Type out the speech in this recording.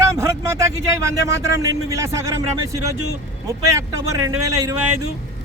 భరత్ మాతాకి జై, వందే మాతరం. నేను మీ విలాసాగరం రమేష్. ఈరోజు 30 అక్టోబర్ 2025.